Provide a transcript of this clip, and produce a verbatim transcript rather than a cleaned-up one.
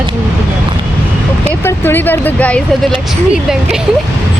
Paper ತುಳಿಬಾರ್ದು guys, ಅದು ಲಕ್ಷ್ಮಿ ಇದ್ದಂಗೆ.